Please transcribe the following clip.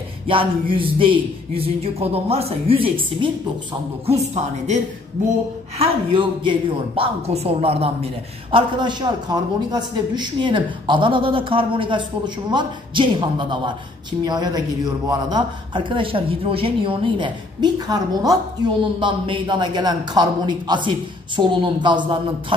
Yani 100 değil. 100. kodon varsa 100 eksi 1 99 tanedir. Bu her yıl geliyor. Banko sorulardan biri. Arkadaşlar karbonik aside düşmeyelim. Adana'da da karbonik asit oluşumu var. Ceyhan'da da var. Kimyaya da giriyor bu arada. Arkadaşlar hidrojen iyonu ile bikarbonat iyonundan meydana gelen karbonik asit solunum gazlarının